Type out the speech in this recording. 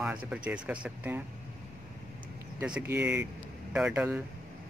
वहाँ से परचेज़ कर सकते हैं। जैसे कि ये टर्टल।